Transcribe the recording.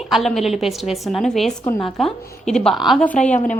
అల్లం వెల్లుల్లి పేస్ట్ వేస్తున్నాను. వేసుకున్నాక ఇది బాగా ఫ్రై అవ్వని.